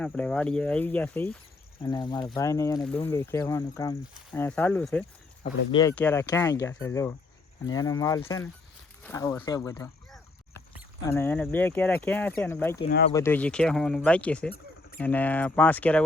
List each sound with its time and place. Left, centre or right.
0.0 s speech: centre
1.8 s speech: centre
4.0 s speech: centre
5.4 s speech: centre
5.9 s speech: centre
11.0 s speech: centre